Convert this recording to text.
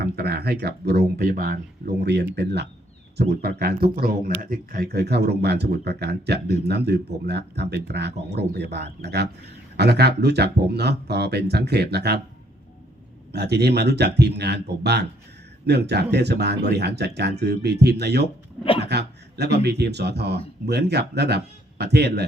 ทำตราให้กับโรงพยาบาลโรงเรียนเป็นหลักสมุทรปราการทุกโรงนะฮะที่ใครเคยเข้าโรงพยาบาลสมุทรปราการจะดื่มน้ำดื่มผมแล้วทำเป็นตราของโรงพยาบาลนะครับเอาละครับรู้จักผมเนาะพอเป็นสังเขปนะครับ ทีนี้มารู้จักทีมงานผมบ้าง เนื่องจากเทศบาลบริหารจัดการคือมีทีมนายกนะครับ แล้วก็มีทีมสทเหมือนกับระดับประเทศเลย